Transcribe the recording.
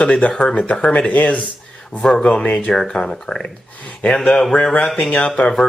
The Hermit. The Hermit is Virgo Major Arcana card. And we're wrapping up our